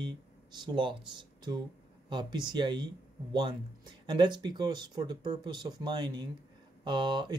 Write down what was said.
slots to PCIe 1, and that's because for the purpose of mining, it